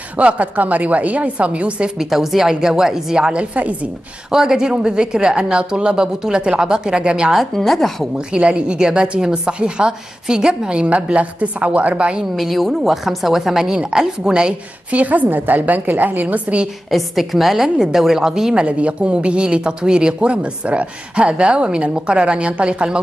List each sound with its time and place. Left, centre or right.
0.2 s speech: right
2.0 s a woman's voice: centre
7.3 s a woman's voice: centre
8.3 s speech: right
12.4 s a woman's voice: centre
14.9 s a woman's voice: right
16.9 s a woman's voice: centre
18.7 s speech: right